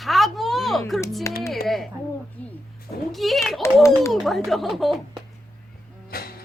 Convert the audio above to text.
가구. 그렇지. 네. 고기. 고기. 오, 맞아.